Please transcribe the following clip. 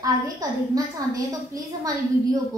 आगे का देखना चाहते हैं तो प्लीज़ हमारी वीडियो को।